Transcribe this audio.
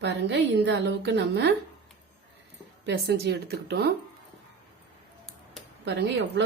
பாருங்க, இந்த அளவுக்கு நம்ம பிசைஞ்சு எடுத்துக்கிட்டோம். பாருங்க, எவ்வளோ